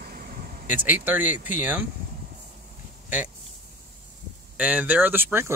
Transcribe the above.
It's 8:38 p.m. and there are the sprinklers.